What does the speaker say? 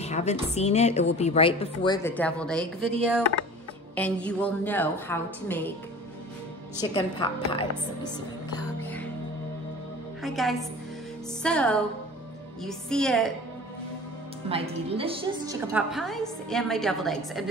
Haven't seen it, it will be right before the deviled egg video, and you will know how to make chicken pot pies. Let me see if I can go up here. Hi guys. So you see it, my delicious chicken pot pies and my deviled eggs. And